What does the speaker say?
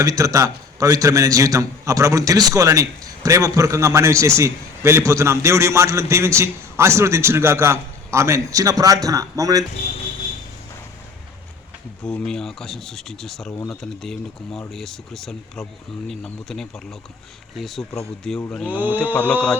పవిత్రత, పవిత్రమైన జీవితం. ఆ ప్రభుని తెలుసుకోవాలని ప్రేమపూర్వకంగా మనవి చేసి వెళ్ళిపోతున్నాం. దేవుడి ఈ మాటలను దీవించి ఆశీర్వదించునుగాక. ఆమేన్. చిన్న ప్రార్థన. మమ్మల్ని భూమి ఆకాశం సృష్టించిన సర్వోన్నతని దేవుని కుమారుడు యేసుక్రీస్తు ప్రభుని నమ్ముతూనే పరలోకం. యేసు ప్రభు దేవుడు అని నమ్మితే పరలోక.